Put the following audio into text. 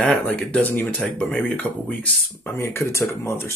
That, like, it doesn't even take but maybe a couple weeks. I mean, it could have took a month or